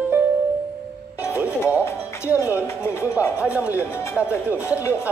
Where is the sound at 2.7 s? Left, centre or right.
Left.